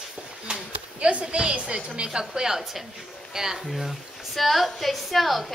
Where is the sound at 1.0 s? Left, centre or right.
Right.